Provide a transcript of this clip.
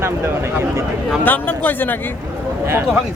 দাম টাম কইছে নাকি? কত?